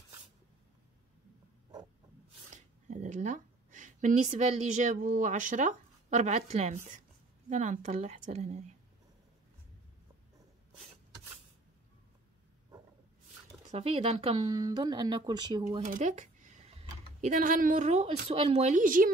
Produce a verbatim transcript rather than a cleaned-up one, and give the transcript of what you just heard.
هذا لا. بالنسبة اللي جابوا عشرة، أربعة تلامذ. إذا غنطلع حتى لهنايا صافي. إذا كنظن ان كلشي هو هذاك. إذا غنمروا للسؤال الموالي. جيم.